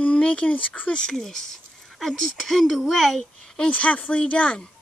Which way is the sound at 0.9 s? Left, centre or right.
Centre.